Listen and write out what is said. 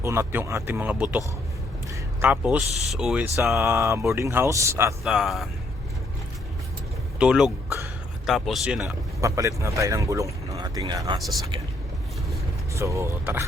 Unat yung ating mga buto. Tapos uwi sa boarding house at tulog. At tapos yun nga, papalit nga tayo ng gulong ng ating sasakyan. So tara.